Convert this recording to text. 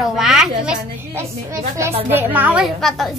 Wah, wis dek mau wis patok.